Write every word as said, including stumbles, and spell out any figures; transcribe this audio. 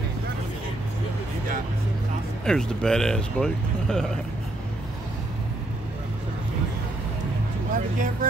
There's the badass bike.